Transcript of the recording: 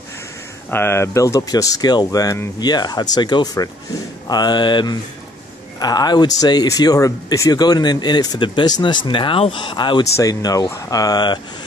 Build up your skill, then yeah, I'd say go for it. I would say if you're going in it for the business now, I would say no.